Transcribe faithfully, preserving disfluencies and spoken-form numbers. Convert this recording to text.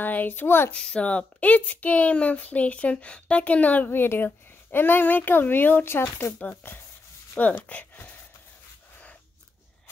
Guys, what's up? It's Game Inflation back in another video, and I make a real chapter book. Look.